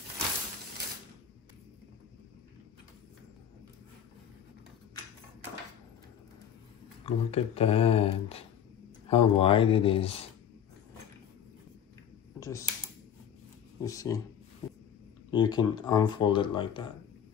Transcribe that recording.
Look at that, how wide it is. Just, you see, you can unfold it like that.